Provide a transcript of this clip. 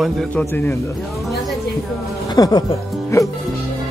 做纪念的。你要再结一次吗？